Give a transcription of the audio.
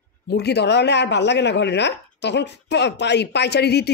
মুরগি ধরা হলে আর ভাল লাগে না ঘরে, না তখন পাইচারি দিতে।